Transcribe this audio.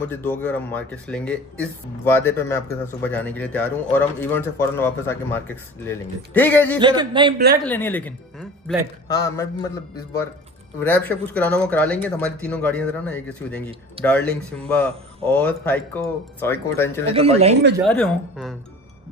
मुझे दोगे और हम मार्केट्स लेंगे। इस वादे पे मैं आपके साथ सुबह जाने के लिए तैयार हूँ और हम इवेंट से फौरन वापस आके मार्केट्स ले लेंगे, ठीक है जी। लेकिन नहीं, ब्लैक लेनी है, लेकिन ब्लैक। हाँ मैं भी मतलब इस बार रैप शेप कुछ कराना हुआ करा लेंगे, तो हमारी तीनों गाड़ियां जरा ना एक जैसी हो जाएंगी, डार्लिंग, सिम्बा और psycho. Psycho tension लेता। लाइन में जा रहे हो।